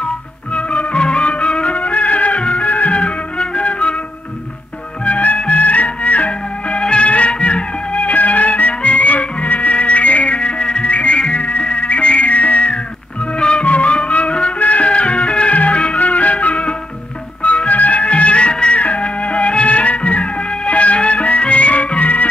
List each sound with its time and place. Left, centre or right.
0.5 s music: left
5.0 s music: left